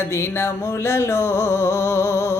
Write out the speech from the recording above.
దినములలో.